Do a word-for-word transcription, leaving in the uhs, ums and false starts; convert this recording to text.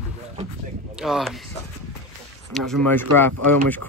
Oh, that's the most crap. I almost